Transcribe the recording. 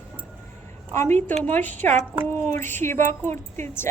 আমি তোমার চাকর, সেবা করতে চাই।